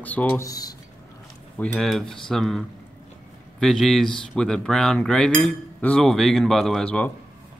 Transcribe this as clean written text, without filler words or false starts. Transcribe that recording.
Sauce. We have some veggies with a brown gravy. This is all vegan, by the way, as well.